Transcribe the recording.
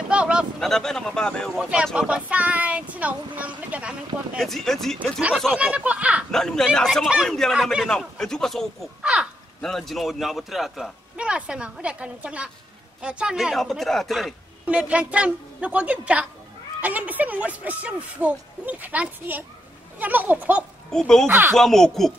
Na da bɛn na maba abɛyɛ rough akyerɛ wo da? Enti wopɛ sɛ wokɔ. Na nim deɛ asɛm a wonim deɛ na mede nam. Enti wopɛ sɛ wokɔ. Na gyina hɔ, gyina abotrɛ akra. Ne ba asɛm a wode ka no nkyɛm na ɛkyɛ na. Gyina abotrɛ akra. Mepɛ ntɛm, mekɔgye dwa. Ɛnɛ mesɛ mewɔ special fufuo ne kranteɛ. Yɛma oko. Wobɛwo fufuo ama oko.